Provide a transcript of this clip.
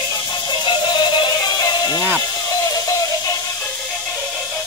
งาบ